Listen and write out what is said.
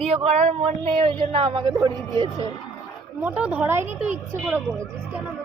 Video করার মন নেই, ওই জন্য আমাকে ধরিয়ে দিয়েছে। মোটেও ধরাইনি, তুই ইচ্ছে করে করেছিস কেন?